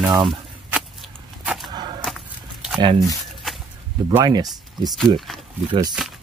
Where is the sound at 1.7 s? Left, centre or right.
Centre.